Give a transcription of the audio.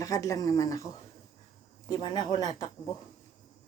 Lakad lang naman ako. Di man ako natakbo.